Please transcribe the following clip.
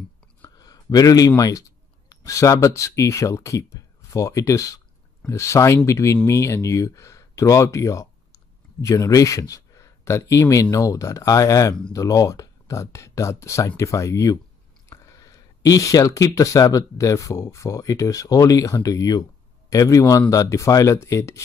Verily my Sabbaths ye shall keep, for it is a sign between me and you throughout your generations, that ye may know that I am the Lord that doth sanctify you. Ye shall keep the Sabbath therefore, for it is holy unto you. Every one that defileth it